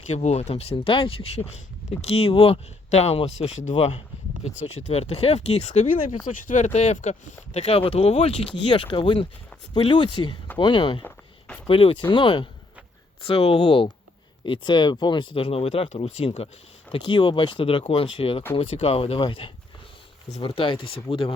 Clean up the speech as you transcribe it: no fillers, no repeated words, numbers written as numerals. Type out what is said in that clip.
Таке було там сінтайчик ще такий во. Там ось ще два 504 F, X кабіна 504 F. Така от ловольчик, Єшка, він в пилюці, поняли? В пилюці, ну, це ловол. І це повністю теж новий трактор, уцінка. Такий, ви бачите, дракон ще є, кому цікаво, давайте. Звертайтеся, буде вам.